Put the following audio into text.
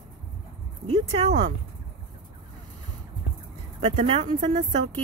You tell them. But the mountains and the Soaky